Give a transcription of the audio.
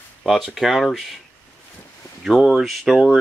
Lots of counters, drawers, storage.